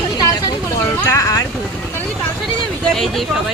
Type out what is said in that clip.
পরোটা আর ঘুগনি। এই যে সবাই।